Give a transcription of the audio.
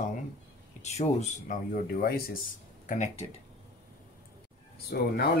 Sound, it shows now your device is connected. So now